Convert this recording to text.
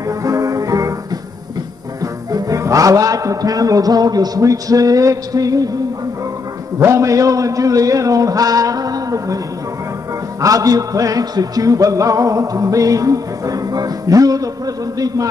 I like the candles on your sweet 16, Romeo and Juliet on Halloween. I give thanks that you belong to me. You're the present deep my